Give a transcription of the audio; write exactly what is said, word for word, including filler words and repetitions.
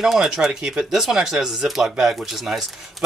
You don't want to try to keep it. This one actually has a Ziploc bag, which is nice. But